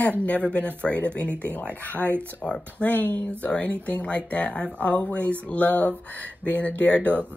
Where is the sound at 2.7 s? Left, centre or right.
Left.